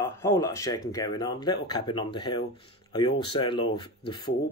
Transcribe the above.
A whole lot of shaking going on, Little Cabin on the Hill. I also love The Fool.